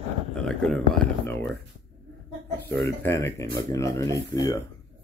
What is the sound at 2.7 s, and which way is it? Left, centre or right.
Speech, centre.